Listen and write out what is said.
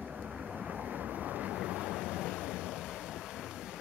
(no speech)